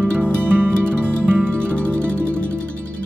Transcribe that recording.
(no speech)